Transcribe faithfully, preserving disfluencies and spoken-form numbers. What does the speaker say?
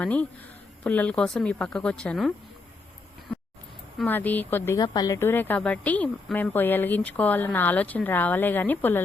అని పుల్లల కోసం ఈ పక్కకు వచ్చాను. మాది కొద్దిగా పల్లెటూరే కాబట్టి మేము పొయ్యి వెలిగించుకోవాలన్న ఆలోచన రావాలే కానీ పుల్లలు.